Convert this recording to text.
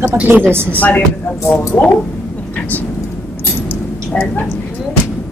Πατρίδα σας. Μαρία Μπεκατόρου. Ένα.